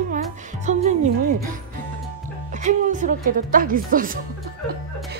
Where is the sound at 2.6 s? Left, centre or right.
Right.